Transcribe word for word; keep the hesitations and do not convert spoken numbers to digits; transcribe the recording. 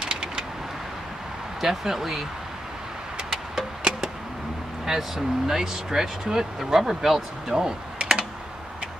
Definitely has some nice stretch to it. The rubber belts don't.